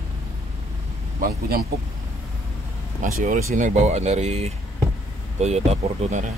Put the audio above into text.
Bangkunya empuk, masih orisinal bawaan dari Toyota Fortuner.